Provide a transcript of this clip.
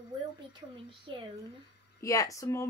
Will be coming soon. Yeah, some more.